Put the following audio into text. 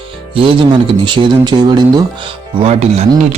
ఏది మనకు నిషేధం చేయబడిందో వాటినన్నిటి.